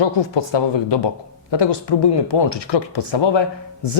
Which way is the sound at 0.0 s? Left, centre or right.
Left.